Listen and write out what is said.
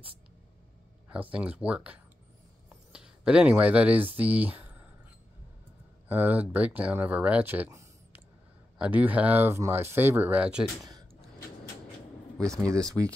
It's how things work. But anyway, that is the breakdown of a ratchet. I do have my favorite ratchet with me this week.